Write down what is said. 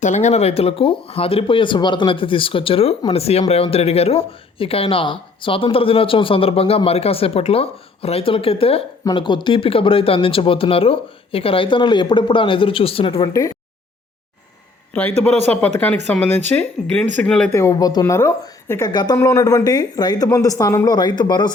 తెలంగాణ రైతులకు అదిరిపోయే శుభార్తనైతే తీసుకొచ్చారు మన సీఎం రేవంత్ రెడ్డి గారు. ఇక ఆయన స్వాతంత్ర దినోత్సవం సందర్భంగా మరి కాసేపట్లో రైతులకైతే మనకు తీపి కబురు అయితే అందించబోతున్నారు. ఇక రైతన్నలు ఎప్పుడెప్పుడు అని ఎదురు చూస్తున్నటువంటి రైతు భరోసా పథకానికి సంబంధించి గ్రీన్ సిగ్నల్ అయితే ఇవ్వబోతున్నారు. ఇక గతంలో ఉన్నటువంటి రైతు బంధు స్థానంలో రైతు భరోసా.